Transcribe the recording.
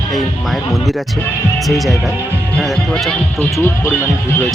এই মায়ের মন্দির আছে সেই জায়গায়। এখানে দেখতে পাচ্ছ এখন প্রচুর পরিমাণে ভিড় রয়েছে।